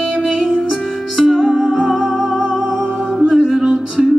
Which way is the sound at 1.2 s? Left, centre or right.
Centre.